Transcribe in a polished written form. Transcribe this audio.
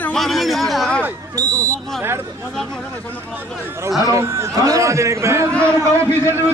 Hello.